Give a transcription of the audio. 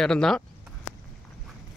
இடம் தான்.